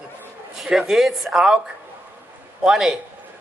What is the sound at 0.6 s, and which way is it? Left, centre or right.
A woman's voice, centre.